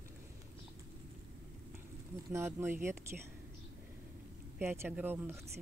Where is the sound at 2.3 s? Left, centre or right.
Centre.